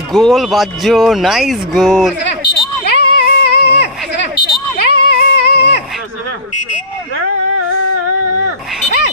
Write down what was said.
গোল বাহ্য, নাইস গোল।